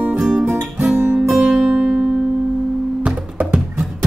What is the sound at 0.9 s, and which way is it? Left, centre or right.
Music, right.